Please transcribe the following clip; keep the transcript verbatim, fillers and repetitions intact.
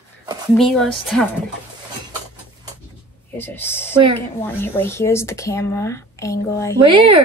Mila's turn. Here's our second one. Wait, here's the camera angle right here. Where?